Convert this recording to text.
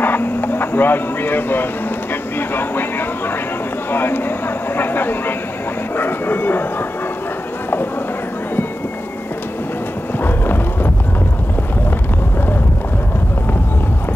Roger, we have MPs all the way down the street on this side, heading up around the corner.